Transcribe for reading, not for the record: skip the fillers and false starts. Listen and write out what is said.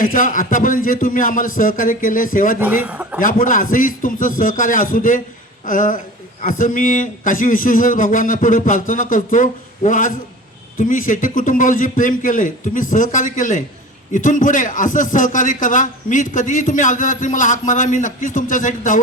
ह्याच्या आतापर्यंत जे तुम्ही आम्हाला सहकार्य केले, सेवा दिली, यापुढे असंही तुमचं सहकार्य असू दे, असं मी काशी विश्वेश्वर भगवानापुढे प्रार्थना करतो. व आज तुम्ही शेट्टी कुटुंबावर जे प्रेम केले, तुम्ही सहकार्य केले, इथून पुढे असंच सहकार्य करा. मी कधीही तुम्ही अर्ध्या रात्री मला हाक मारा, मी नक्कीच तुमच्यासाठी धावून.